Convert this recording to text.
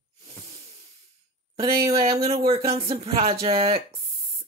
But anyway, I'm going to work on some projects.